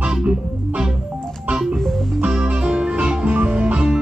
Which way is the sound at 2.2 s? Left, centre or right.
Right.